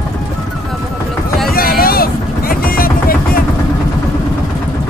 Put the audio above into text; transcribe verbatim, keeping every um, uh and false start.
अब हम लोग चल रहे हैं।